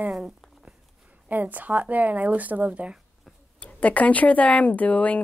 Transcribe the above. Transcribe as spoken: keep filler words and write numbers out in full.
And, and it's hot there, and I used to live there. The country that I'm doing.